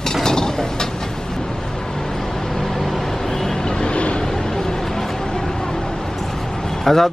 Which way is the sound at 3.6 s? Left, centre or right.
Left.